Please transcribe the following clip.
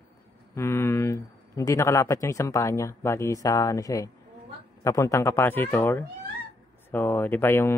Hindi nakalapat yung isang paa niya. Bali sa ano siya eh, papuntang capacitor. So, di ba yung